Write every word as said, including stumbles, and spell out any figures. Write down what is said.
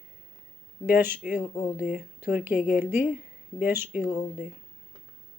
Beş yıl oldu. Türkiye geldi, beş yıl oldu.